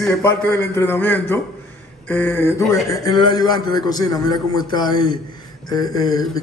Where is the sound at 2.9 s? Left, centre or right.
Centre.